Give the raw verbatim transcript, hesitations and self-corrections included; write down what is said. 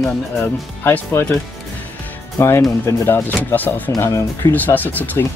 Dann ähm, Eisbeutel rein und wenn wir da das mit Wasser auffüllen, haben wir kühles Wasser zu trinken.